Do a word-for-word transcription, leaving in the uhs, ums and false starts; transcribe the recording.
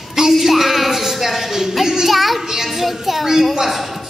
These two parables especially really answer three questions.